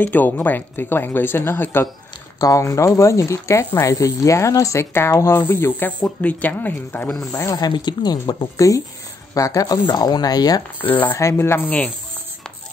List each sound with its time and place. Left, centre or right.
0.0 s speech: left
2.4 s speech: left
7.2 s speech: left
7.5 s speech: left
8.5 s speech: left
9.9 s speech: left
10.8 s speech: left
11.6 s speech: centre